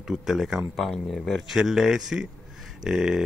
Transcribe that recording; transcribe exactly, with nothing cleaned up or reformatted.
Tutte le campagne vercellesi. Eh,